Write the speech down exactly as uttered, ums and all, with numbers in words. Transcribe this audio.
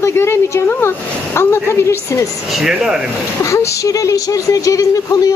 Göremeyeceğim ama anlatabilirsiniz. Şireli hali mi? Aha, şireli içerisine ceviz mi konuyor?